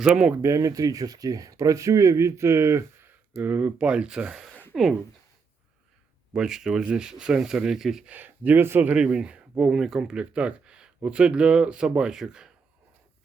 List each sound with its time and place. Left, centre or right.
0.0 s speech: centre
0.4 s speech: right
3.4 s speech: right
3.8 s speech: centre
6.3 s speech: centre
8.0 s speech: right
9.1 s speech: centre